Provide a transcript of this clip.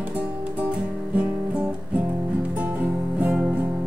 (no speech)